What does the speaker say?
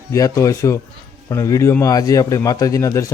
ગયા તો હશો, પણ વિડીયોમાં આજે આપણે માતાજીના દર્શન.